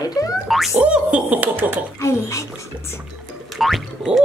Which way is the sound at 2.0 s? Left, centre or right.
Left.